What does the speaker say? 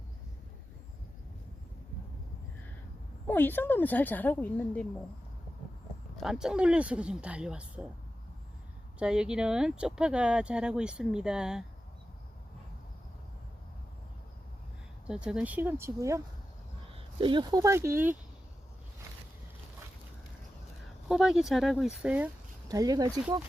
뭐 이 정도면 잘 자라고 있는데 뭐 깜짝 놀라서 지금 달려왔어요. 자, 여기는 쪽파가 자라고 있습니다. 자, 저건 시금치고요. 여기 호박이 자라고 있어요. 달려가지고.